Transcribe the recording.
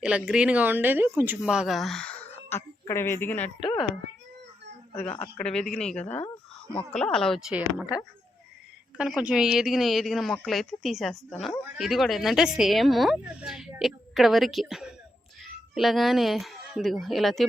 ఇలా గ్రీన్గా ఉండేది కొంచెం బాగా అక్కడ ఎదిగినట్టు, అదిగో అక్కడ వెదిగినాయి కదా మొక్కలు, అలా వచ్చాయి అనమాట. కానీ కొంచెం ఎదిగిన ఎదిగిన మొక్కలు అయితే తీసేస్తాను. ఇది కూడా ఏంటంటే సేమ్ ఇక్కడ వరకు ఇలాగానే ఇదిగో ఇలా.